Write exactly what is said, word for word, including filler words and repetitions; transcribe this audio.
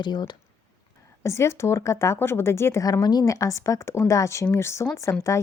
Період. З вівторка також буде діяти гармонійний аспект удачі між Сонцем та